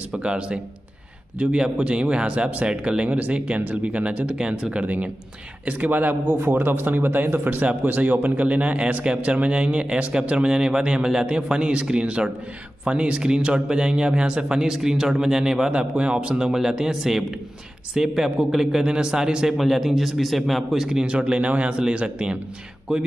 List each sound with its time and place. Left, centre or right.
0.2 s speech: centre
16.5 s speech: centre